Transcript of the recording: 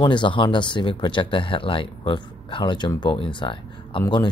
One is a Honda Civic projector headlight with halogen bulb inside. I'm going to